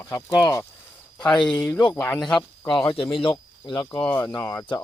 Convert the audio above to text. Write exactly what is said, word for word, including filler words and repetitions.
ครับก็ ไผ่ลวกหวานนะครับกอเขาจะไม่รกแล้วก็หน่อจะ